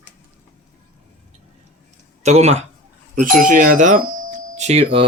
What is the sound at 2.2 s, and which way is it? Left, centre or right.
Speech, right.